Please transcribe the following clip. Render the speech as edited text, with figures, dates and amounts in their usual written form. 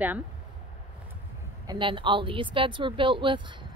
Them. And then all these beds were built with